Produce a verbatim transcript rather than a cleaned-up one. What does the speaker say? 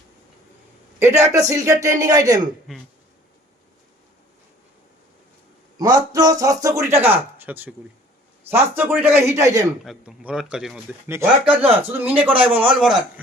এটা একটা সিল্কের ট্রেন্ডিং আইটেম, হুম মাত্র সাতশো কুড়ি টাকা। সাতশো কুড়ি। সাতশো কুড়ি টাকা হিট আইটেম। একদম ভরাট কাজের মধ্যে। নেক্সট। ভরাট কাজ না, শুধু মিনে করা এবং অল ভরাট।